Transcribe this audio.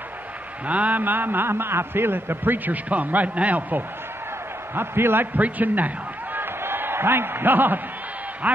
My, my, my, my, I feel it. The preacher's come right now, folks. I feel like preaching now. Thank God. I